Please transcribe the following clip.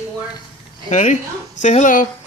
Ready? Say hello.